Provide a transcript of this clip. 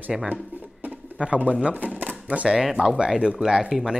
Xem ha, nó thông minh lắm, nó sẽ bảo vệ được là khi mà anh